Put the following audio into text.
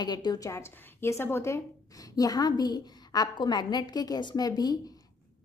Negative charge, ये सब होते हैं। यहाँ भी आपको मैग्नेट के केस में भी।